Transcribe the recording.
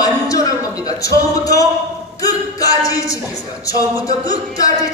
완전한 겁니다. 처음부터 끝까지 지키세요. 처음부터 끝까지.